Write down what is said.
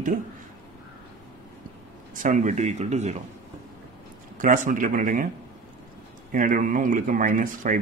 Into 7 by 2 equal to 0. Cross multiply பண்ணிவிடுங்க. என்ன உங்களுக்கு மைனஸ் 5.